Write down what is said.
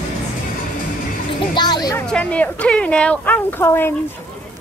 Match ended 2-0, Aaron Collins.